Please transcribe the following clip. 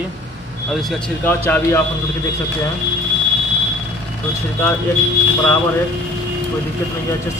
अब इसका छिड़काव चाबी आप ऑन करके देख सकते हैं, तो छिड़काव एक बराबर है, कोई दिक्कत नहीं है, अच्छे।